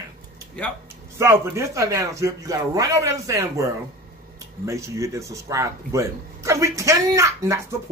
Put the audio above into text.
Yep. So for this Atlanta trip, you got to run over to the Sam's World. Make sure you hit that subscribe button. Because we cannot not support.